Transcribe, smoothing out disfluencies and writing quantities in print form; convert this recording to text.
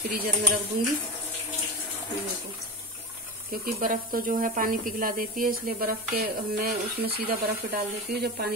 Freezer में रख दूंगी, देखो, क्योंकि बर्फ़ तो जो है पानी पिघला देती है, इसलिए बर्फ़ के मैं उसमें सीधा बर्फ़ डाल देती हूँ। जब पानी।